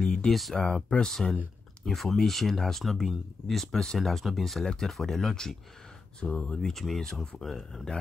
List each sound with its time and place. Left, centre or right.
0.0 s a sound: centre
0.3 s speech: centre
0.6 s speech: centre
1.9 s speech: centre
6.8 s speech: centre